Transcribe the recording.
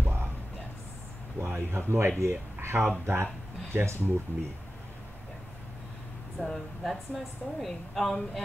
Wow. Yes. Wow, you have no idea how that just moved me. Yes. So that's my story.